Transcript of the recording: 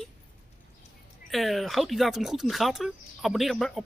Houd die datum goed in de gaten. Abonneer op.